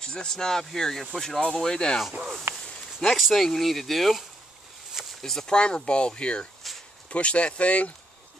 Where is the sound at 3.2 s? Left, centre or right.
Centre.